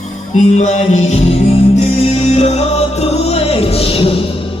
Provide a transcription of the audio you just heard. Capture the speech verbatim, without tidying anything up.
많이 힘들어도 외쳐.